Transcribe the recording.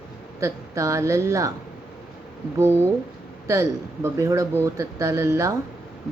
تتا للا، بوتل، ببے ہوڑا بو تتا للا۔